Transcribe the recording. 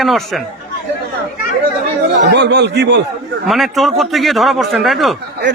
কেন আসছেন? বল বল, কি বল। মানে চোর করতে গিয়ে ধরা পড়ছেন, তাই তো?